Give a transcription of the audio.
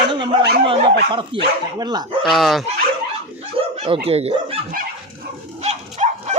നമ്മൾ അന്ന് വന്നപ്പോ പറത്തിയ വെള്ള. ആ, ഓക്കെ ഓക്കെ.